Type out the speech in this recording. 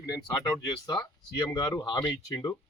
నేను సార్ట్అవుట్ చేస్తా, సీఎం గారు హామీ ఇచ్చిండు.